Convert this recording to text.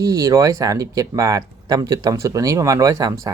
ที่ 137 บาทต่ำจุดต่ำสุดวันนี้ประมาณ